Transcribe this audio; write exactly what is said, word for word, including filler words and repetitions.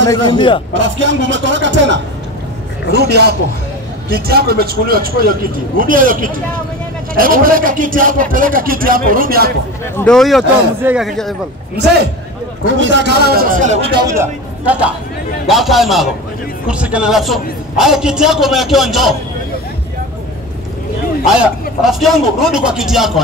Amekimbia. Rafiki yangu umetoroka tena. Rudi hapo. Kiti yako imechukuliwa, chukua hiyo kiti. Rudia hiyo kiti. Hebu peleka kiti hapo, peleka kiti hapo, rudi hapo. Ndio hiyo toa mzee akakibal. Mzee, uda kala uda uda. Kaka. Gaka imaro. Kursi kana laso. Haya, kiti yako umewekewa, njoo. Haya, rafiki yangu rudi kwa kiti yako.